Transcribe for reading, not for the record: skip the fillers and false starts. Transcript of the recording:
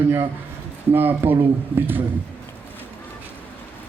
Na polu bitwy.